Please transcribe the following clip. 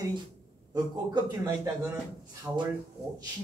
없고 껍질만 있다. 그거는 4월 5,